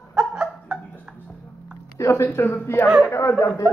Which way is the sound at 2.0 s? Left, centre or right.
Left.